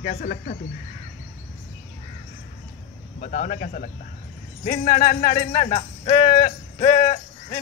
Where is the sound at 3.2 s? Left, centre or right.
Left.